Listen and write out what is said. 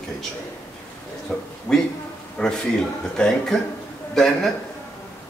Cage. So we refill the tank, then.